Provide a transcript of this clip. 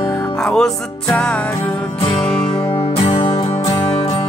I was the Tiger King.